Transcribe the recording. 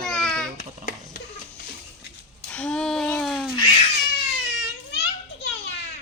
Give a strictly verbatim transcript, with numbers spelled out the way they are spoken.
त्याच्यावर पत्रा मारायचा. हा.